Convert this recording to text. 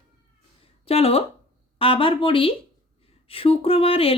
চলো আবার পড়ি। শুক্রবার।